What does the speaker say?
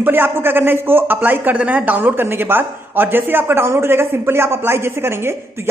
Simply आपको क्या करना है, इसको अप्लाई कर देना है डाउनलोड करने के बाद। और जैसे ही आपका डाउनलोड हो जाएगा सिंपली आप अप्लाई जैसे करेंगे तो।